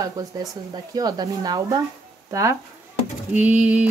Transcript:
Águas dessas daqui, ó, da Minalba, tá? E